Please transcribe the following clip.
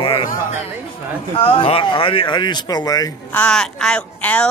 How do you spell lei? L.